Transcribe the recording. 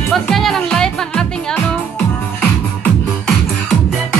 Ba't kaya ng light ng ating ano?